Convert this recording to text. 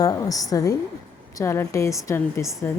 వస్తుంది, చాలా టేస్ట్ అనిపిస్తుంది.